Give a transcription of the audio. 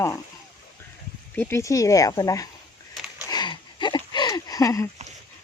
ผิดวิธีแล้วเพิ่นนะ